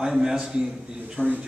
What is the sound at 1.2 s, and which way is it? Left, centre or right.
Speech, right.